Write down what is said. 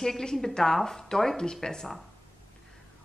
Täglichen Bedarf deutlich besser.